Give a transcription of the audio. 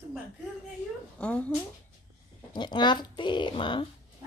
Bagernya yuk. Ngerti mah.